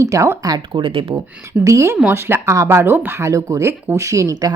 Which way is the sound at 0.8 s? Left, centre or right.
Right.